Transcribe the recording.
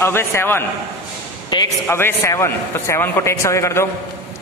Away 7, takes away 7, तो 7 को takes away कर दो।